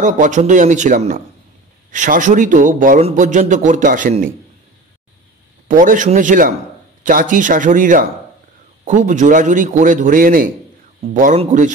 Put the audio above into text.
পছন্দই আমি ছিলাম না। শাশুড়ি তো বরণ পর্যন্ত করতে আসেননি। পরে শুনেছিলাম চাচি শাশুড়িরা খুব জোরাজুরি করে ধরে এনে বরণ করেছে।